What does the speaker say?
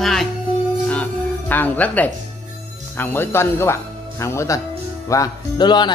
2. Hàng rất đẹp, hàng mới toanh các bạn, hàng mới toanh. Và đôi loa này.